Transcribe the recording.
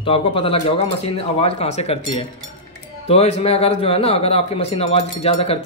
तो आपको पता लग गया होगा मशीन आवाज़ कहाँ से करती है। तो इसमें अगर जो है ना, अगर आपकी मशीन आवाज़ ज़्यादा करती